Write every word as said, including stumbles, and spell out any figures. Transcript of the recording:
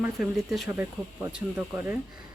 আমার ফ্যামিলিতে সবাই খুব পছন্দ করে।